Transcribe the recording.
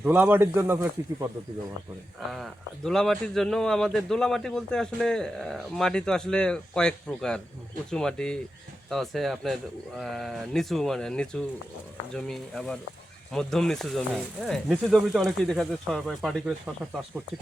দোলামাটির জন্য আপনারা কি কি পদ্ধতি ব্যবহার করেন? দোলামাটির জন্য আমাদের দোলামাটি বলতে আসলে মাটি তো আসলে কয়েক প্রকার, উঁচু মাটি তা আছে আপনার নিচু, মানে নিচু জমি, আবার মধ্যম নিচু জমি। হ্যাঁ, নিচু জমিতে অনেকেই দেখা যায় পাটি করে শশা চাষ করছে।